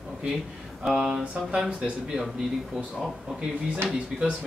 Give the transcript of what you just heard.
Okay, sometimes there's a bit of bleeding post-op. Okay, reason is because